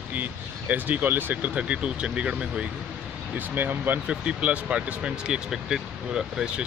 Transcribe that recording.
की SD college sector 32 Chandigarh में होएगी। इसमें हम 150 प्लस पार्टिसिपेंट्स की एक्सपेक्टेड रजिस्ट्रेशन।